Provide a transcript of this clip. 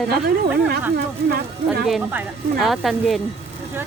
ตอนเย็น อ๋อตอนเย็น